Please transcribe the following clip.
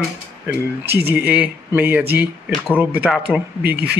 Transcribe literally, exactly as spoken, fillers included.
ال TDA مية D الكروت بتاعته بيجي فيه.